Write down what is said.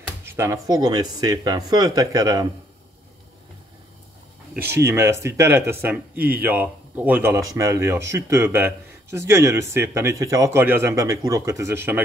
És utána fogom és szépen föltekerem, és íme ezt így beleteszem így a oldalas mellé a sütőbe, és ez gyönyörű szépen, így, hogyha akarja az ember, még hurokkötözéssel meg.